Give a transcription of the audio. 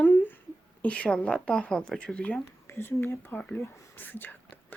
İnşallah daha fazla çözeceğim. Yüzüm niye parlıyor? Sıcakta.